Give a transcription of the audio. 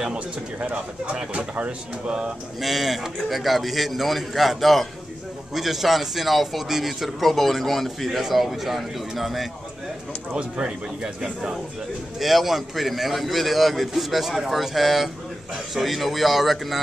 Almost took your head off at the tackle. Was that the hardest you've? Man, that guy be hitting, don't he? God, dog. We just trying to send all 4 DBs to the Pro Bowl and go undefeated. That's all we trying to do, you know what I mean? It wasn't pretty, but you guys got it done. Yeah, it wasn't pretty, man. It was really ugly, especially the first half. So, you know, we all recognize.